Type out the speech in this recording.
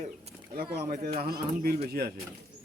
এলা কম হইতে, এখন এখন বিল বেশি আসে।